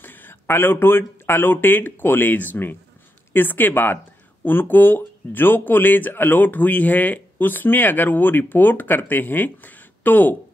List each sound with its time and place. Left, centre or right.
0.0 s speech: left